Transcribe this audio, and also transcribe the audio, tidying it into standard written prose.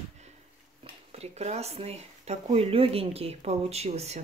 Прекрасный, такой легенький получился.